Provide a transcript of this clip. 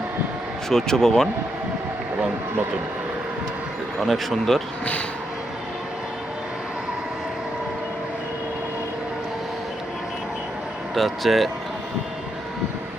সুউচ্চ ভবন এবং নতুন, অনেক সুন্দর। এটা হচ্ছে।